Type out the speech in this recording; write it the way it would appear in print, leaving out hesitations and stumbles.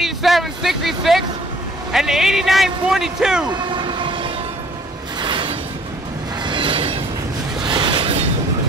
87.66 and 89.42.